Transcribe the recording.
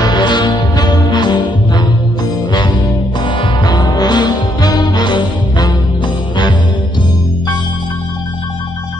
(no speech)